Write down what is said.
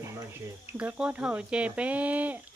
Cái qua thầu chè bé.